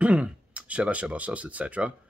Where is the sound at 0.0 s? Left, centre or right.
Right.